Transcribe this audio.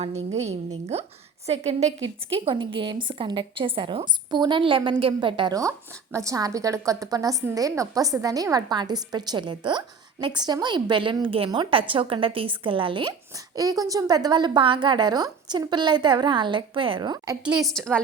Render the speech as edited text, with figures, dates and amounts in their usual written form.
Morning, evening. Second day కిడ్స్కి కొన్ని games conduct చేశారు. Spoon and lemon game పెట్టారు. మా చార్విగడ కొత్త పని వస్తుంది, నొప్పి వస్తుందని వాడు పార్టిసిపేట్ చేయలేదు. నెక్స్ట్ ఏమో ఈ balloon game, touch అవ్వకుండా తీసుకెళ్ళాలి. ఇవి కొంచెం పెద్దవాళ్ళు బాగా ఆడారు, చిన్నపిల్లలు అయితే ఎవరు ఆడలేకపోయారు. అట్లీస్ట్ వాళ్ళు.